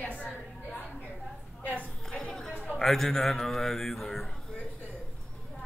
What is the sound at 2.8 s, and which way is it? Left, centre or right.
Speech, centre.